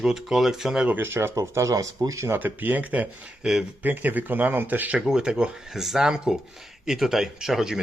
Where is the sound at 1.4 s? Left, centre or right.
Right.